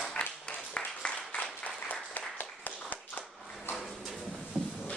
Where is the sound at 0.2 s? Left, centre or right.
Left.